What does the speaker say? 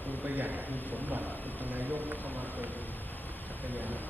คุณประหยัดคุณสมบัติอุปนายกเข้ามาเป็น สักยา